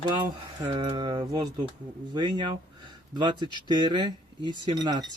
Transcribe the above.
Воздух вийняв 24 і 17.